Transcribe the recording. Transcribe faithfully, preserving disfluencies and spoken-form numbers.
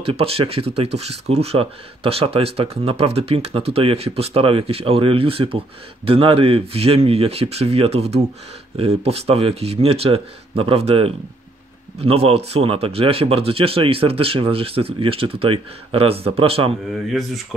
Patrzcie, jak się tutaj to wszystko rusza. Ta szata jest tak naprawdę piękna. Tutaj jak się postarał, jakieś Aureliusy, po denary w ziemi, jak się przewija to w dół, powstawia jakieś miecze. Naprawdę nowa odsłona. Także ja się bardzo cieszę i serdecznie Was jeszcze, jeszcze tutaj raz zapraszam. Jest już.